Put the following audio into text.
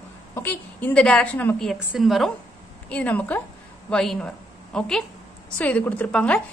Okay, இந்த direction நமக்கு எக்ஸ்ன்னு வரும், இது நமக்கு ஒய்ன்னு வரும். ஓகே, ஸோ இது கொடுத்துருப்பாங்க.